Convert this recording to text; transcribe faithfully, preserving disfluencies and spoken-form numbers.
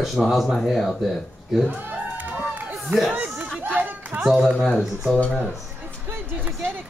How's my hair out there? Good? Yes. It's good. Did you get it cut? It's all that matters. It's all that matters. It's good. Did you get it